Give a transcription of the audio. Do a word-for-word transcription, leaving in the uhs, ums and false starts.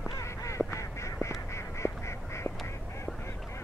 (no speech)